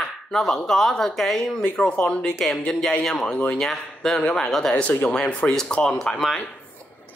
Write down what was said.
Nó vẫn có cái microphone đi kèm trên dây nha mọi người nha, nên các bạn có thể sử dụng hand free call thoải mái.